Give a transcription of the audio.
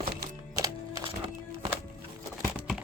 (no speech)